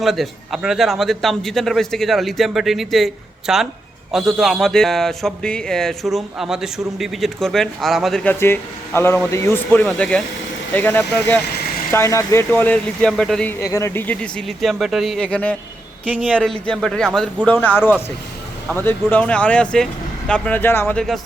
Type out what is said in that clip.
বাংলাদেশ। আপনারা যারা আমাদের তামজিদ এন্টারপ্রাইজ থেকে যারা লিথিয়াম ব্যাটারি নিতে চান, অন্তত আমাদের সবটি শোরুম, আমাদের শোরুমটি ভিজিট করবেন। আর আমাদের কাছে আল্লাহর মধ্যে ইউজ পরিমাণ দেখেন, এখানে আপনার চায়না গ্রেট ওয়ালের লিথিয়াম ব্যাটারি, এখানে ডিজেডিসি লিথিয়াম ব্যাটারি, এখানে কিং ইয়ারের লিথিয়াম ব্যাটারি আমাদের গোডাউনে আরও আছে, আমাদের গোডাউনে আরও আছে। তা আপনারা যারা আমাদের কাছ